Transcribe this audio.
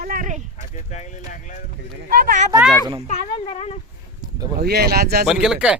रे. आज जायचं ना. टावेल धरा ना. अहो, यायला आज जायचं. बंद केलं काय?